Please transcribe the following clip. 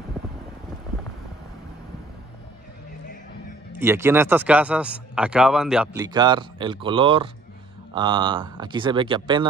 Y aquí en estas casas acaban de aplicar el color. Aquí se ve que apenas